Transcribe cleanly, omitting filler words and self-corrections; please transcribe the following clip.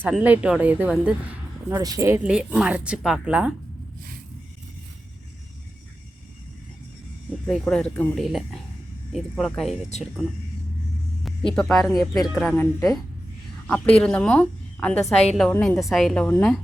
சன்லைட்டோட இது வந்து என்னோடய ஷேட்லேயே மறைச்சி பார்க்கலாம். இப்படி கூட இருக்க முடியல, இது போல் கை வச்சுருக்கணும். இப்போ பாருங்கள் எப்படி இருக்கிறாங்கன்ட்டு. அப்படி இருந்தோமோ அந்த சைடில் ஒன்று, இந்த சைடில் ஒன்று.